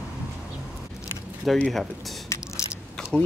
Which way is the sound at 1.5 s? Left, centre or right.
Centre.